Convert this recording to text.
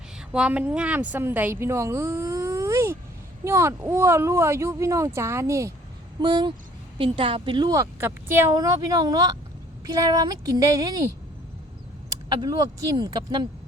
ว่ามันงามส่ำใดพี่น้องเอ้ย ยอดอ้วรั่วอยู่พี่น้องจ๋านี่ มึง เป็นตาเอาไปลวกกับแจ่วเนาะพี่น้องเนาะ พี่รัฐว่ามันกินได้เด้นี่ เอาไปลวกจิ้มกับน้ำ